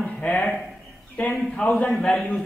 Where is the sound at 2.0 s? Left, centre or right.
Centre.